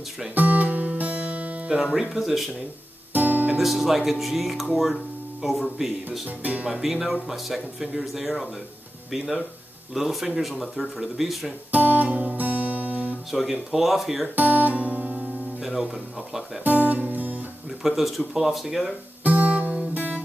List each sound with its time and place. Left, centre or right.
0.3 s music: right
1.8 s speech: centre
3.1 s guitar: right
3.5 s speech: centre
6.2 s speech: right
6.7 s speech: centre
11.7 s speech: right
12.4 s music: right
13.3 s speech: centre
14.3 s guitar: right
15.6 s speech: centre
16.6 s music: right
17.8 s speech: centre
19.2 s guitar: right